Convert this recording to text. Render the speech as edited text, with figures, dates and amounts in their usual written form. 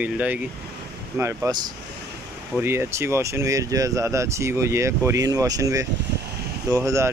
मिल जाएगी हमारे पास। और ये अच्छी wash and where जो है ज़्यादा अच्छी वो ये है Korean wash and where 2000।